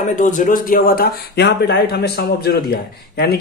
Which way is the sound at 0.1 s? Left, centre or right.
Left.